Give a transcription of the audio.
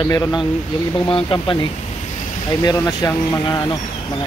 Meron ng yung ibang mga company ay meron na siyang mga ano, mga